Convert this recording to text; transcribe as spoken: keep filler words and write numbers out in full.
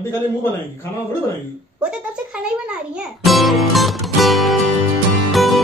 खाली मुंह बनाएगी, खाना थोड़ी बनाएगी। वो तो तब से खाना ही बना रही है।